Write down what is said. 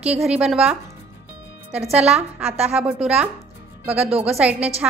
की घरी बनवा. तर चला आता हा भटुरा बघा दोघं साईडने छान.